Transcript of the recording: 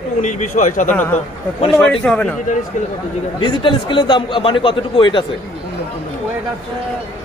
19 বিষয় সাধারণত, মানে হবে না। ডিজিটাল স্কেলের দাম মানে কতটুকু ওয়েট আছে? ওয়েট আছে।